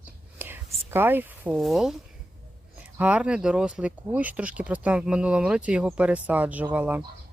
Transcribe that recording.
Skyfall. Гарний дорослий кущ, трошки просто в минулому році його пересаджувала.